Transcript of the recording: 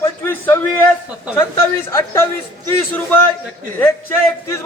25, 26, 27, 28, 30 रुपये, 131.